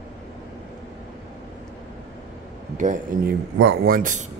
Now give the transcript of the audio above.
Okay, and you, well, once